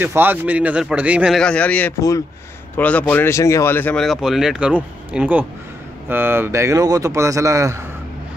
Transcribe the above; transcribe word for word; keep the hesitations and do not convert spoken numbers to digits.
इत्तेफाक मेरी नज़र पड़ गई। मैंने कहा यार ये फूल थोड़ा सा पॉलिनेशन के हवाले से मैंने कहा पॉलिनेट करूँ इनको बैगनों को, तो पता चला।